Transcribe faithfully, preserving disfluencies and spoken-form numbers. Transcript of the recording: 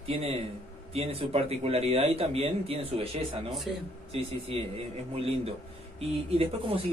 Tiene, tiene su particularidad y también tiene su belleza, ¿no? Sí. Sí, sí, sí, es, es muy lindo. Y, y después, ¿cómo siguió?